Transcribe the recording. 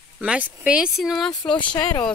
Mas pense numa flor cheirosa.